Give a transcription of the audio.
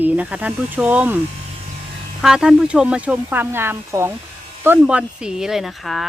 นะคะ ท่านผู้ชม พาท่านผู้ชมมาชมความงามของต้นบอนสีเลยนะคะ